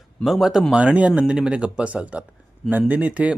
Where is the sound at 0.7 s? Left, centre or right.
Centre.